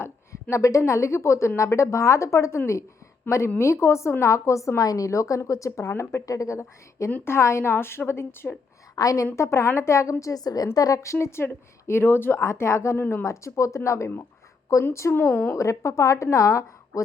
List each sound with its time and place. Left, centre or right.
0.5 s a woman's voice: left
3.6 s a woman's voice: left
4.8 s a woman's voice: left
6.2 s a woman's voice: left
9.0 s a woman's voice: left
9.3 s a woman's voice: left
10.8 s speech: left
12.4 s speech: left
13.0 s speech: left
13.2 s a woman's voice: left
15.1 s speech: left
15.5 s a woman's voice: left